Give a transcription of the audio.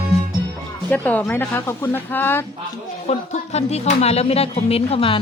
จะต่อไหมนะคะ ขอบคุณนะคะ คนทุกท่านที่เข้ามาแล้วไม่ได้คอมเมนต์เข้ามา